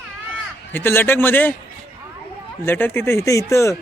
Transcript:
इथं लटक मध्ये लटक तिथे, इथे इथं.